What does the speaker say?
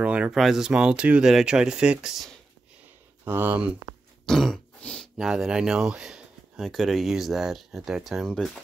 Enterprises Model 2 that I tried to fix. Now that I know, I could have used that at that time, but.